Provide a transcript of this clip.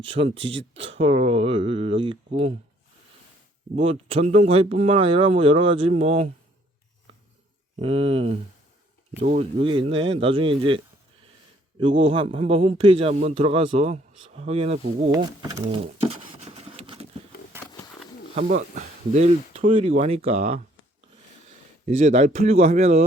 전 디지털 여기 있고, 뭐 전동 가위뿐만 아니라 뭐 여러 가지 뭐 요게 있네. 나중에 이제 요거 한번 홈페이지 한번 들어가서 확인해 보고, 한번 내일 토요일이고 하니까 이제 날 풀리고 하면은.